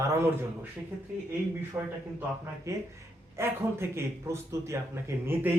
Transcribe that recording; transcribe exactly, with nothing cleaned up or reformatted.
বাড়ানোর জন্য। সেক্ষেত্রে এই বিষয়টা কিন্তু আপনাকে এখন থেকেই প্রস্তুতি আপনাকে নিতেই।